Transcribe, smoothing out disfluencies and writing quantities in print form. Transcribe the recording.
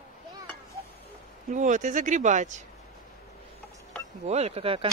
Вот, и загребать. Боже, какая.